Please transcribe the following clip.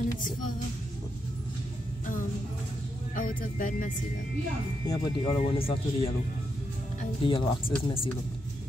And it's for out of bed messy look. Yeah, but the other one is not with the yellow. And the yellow axe is messy look.